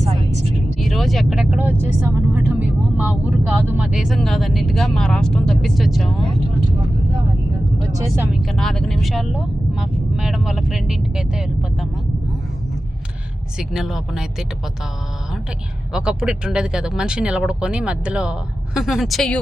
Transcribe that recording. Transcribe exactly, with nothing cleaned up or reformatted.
ఈరోజు ఎక్కడెక్కడో వచ్చేసామన్నమాట మేము. మా ఊరు కాదు, మా దేశం కాదు అన్నిటిగా మా రాష్ట్రం తప్పించి వచ్చాము. వచ్చేసాము. ఇంకా నాలుగు నిమిషాల్లో మా మేడం వాళ్ళ ఫ్రెండ్ ఇంటికి అయితే వెళ్ళిపోతాము. సిగ్నల్ ఓపెన్ అయితే ఇటు పోతా ఉంటాయి. ఒకప్పుడు ఇట్టుండేది కదా, మనిషి నిలబడుకొని మధ్యలో చెయ్యి.